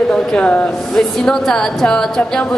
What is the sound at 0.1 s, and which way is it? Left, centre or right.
A woman's voice, centre.